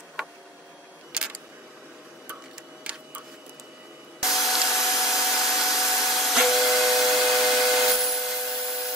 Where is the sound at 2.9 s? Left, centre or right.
Centre.